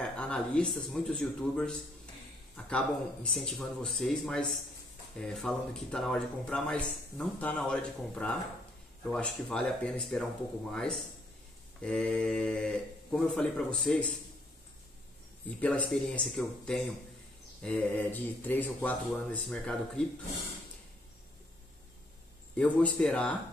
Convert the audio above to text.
Analistas, muitos youtubers acabam incentivando vocês, mas falando que está na hora de comprar, mas não está na hora de comprar. Eu acho que vale a pena esperar um pouco mais. Como eu falei para vocês, e pela experiência que eu tenho de 3 ou 4 anos nesse mercado cripto, eu vou esperar.